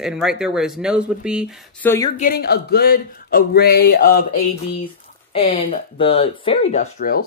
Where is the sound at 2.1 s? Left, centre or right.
Left.